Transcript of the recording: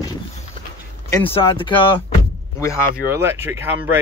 Inside the car, we have your electric handbrake.